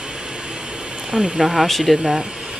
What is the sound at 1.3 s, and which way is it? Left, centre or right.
Speech, centre.